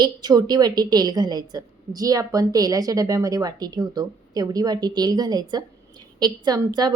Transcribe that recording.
एक छोटी वाटी तेल घालायचं. जी आपण तेलाच्या डब्यामध्ये वाटी ठेवतो तेवढी वाटी तेल घालायचं. एक चमचा.